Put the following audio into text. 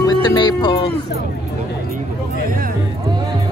With the maypole.